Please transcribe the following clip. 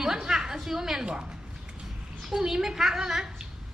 วันพระซื้อว่าแมนบอก พรุ่งนี้ไม่พระแล้วนะ